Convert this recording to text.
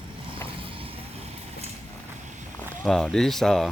Wow, this is a